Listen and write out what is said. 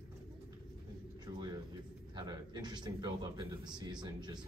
Julia, you've had an interesting build-up into the season. Just